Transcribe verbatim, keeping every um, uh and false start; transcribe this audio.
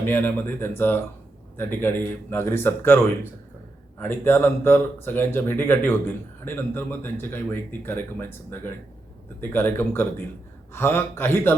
शामियानामध्ये त्यांचा त्या ठिकाणी नागरी सत्कार होईल आणि त्यानंतर सगळ्यांच्या भेटीगाठी होतील आणि नंतर मग त्यांचे काही वैयक्तिक कार्यक्रम आहेत संध्याकाळी, तर ते कार्यक्रम करतील. हा काही तालुक्यात.